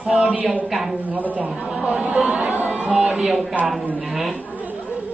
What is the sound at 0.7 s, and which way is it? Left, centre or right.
Speech, centre.